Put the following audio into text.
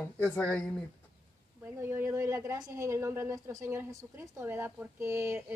Esa gallinita. Bueno, yo le doy las gracias en el nombre de nuestro Señor Jesucristo, ¿verdad? Porque